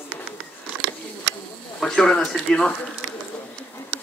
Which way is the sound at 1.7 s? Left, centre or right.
Centre.